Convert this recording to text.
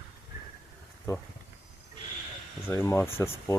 Хто займався спортом.